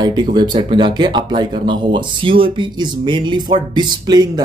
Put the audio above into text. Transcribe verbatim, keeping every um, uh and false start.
I T की website में जाके अप्लाई करना होगा। C O P is mainly for displaying the